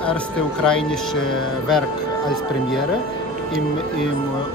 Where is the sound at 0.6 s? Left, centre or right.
Centre.